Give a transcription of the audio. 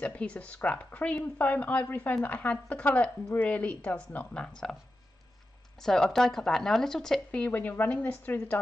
A piece of scrap cream foam, ivory foam that I had. The colour really does not matter. So I've die cut that. Now a little tip for you when you're running this through the